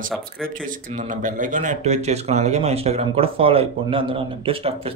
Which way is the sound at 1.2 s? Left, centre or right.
Right.